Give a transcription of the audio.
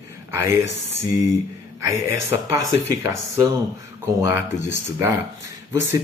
a essa pacificação com o ato de estudar, você